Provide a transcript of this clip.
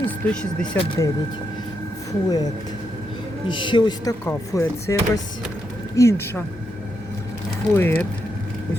169. Фует. І ще ось така фует. Це якась інша фует. Ось.